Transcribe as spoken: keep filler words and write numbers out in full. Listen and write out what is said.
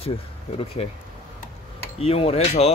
이렇게 이용을 해서.